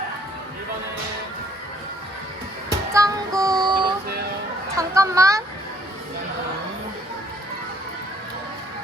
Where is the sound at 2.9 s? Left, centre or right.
Centre.